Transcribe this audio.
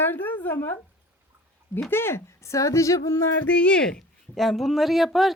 Çıkardığın zaman bir de sadece bunlar değil. Yani bunları yapar.